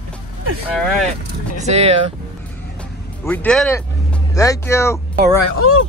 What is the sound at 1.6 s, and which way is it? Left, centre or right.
Speech, centre.